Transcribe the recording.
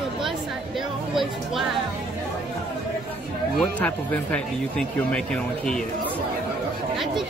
The bus, they're always wow. What type of impact do you think you're making on kids? I think